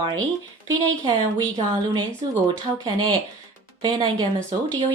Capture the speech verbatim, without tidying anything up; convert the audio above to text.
တယ်။ဖိနှိပ်ခံဝီဂါလူနည်းစုကိုထောက်ခံတဲ့ဘယ်နိုင်ငံမဆိုတရုတ်။